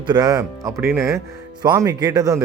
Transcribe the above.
அப்படின்னு சுவாமி கேட்டது அந்த.